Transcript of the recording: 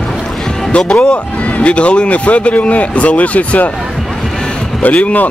Добро від Галини Федорівни залишиться рівно.